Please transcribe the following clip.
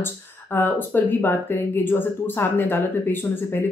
आज उस पर भी बात करेंगे जो असद तूर साहब ने अदालत में पेश होने से पहले।